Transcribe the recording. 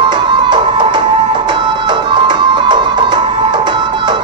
(no speech)